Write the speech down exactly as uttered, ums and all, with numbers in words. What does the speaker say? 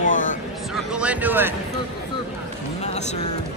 Circle into it. Masser.